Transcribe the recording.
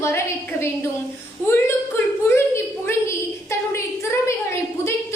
வரவேற்க வேண்டும். உள்ளுக்குள் புழுங்கி புழுங்கி தன்னுடைய திறமைகளை புதைத்து.